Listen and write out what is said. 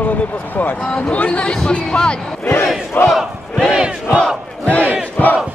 Можно ли поспать?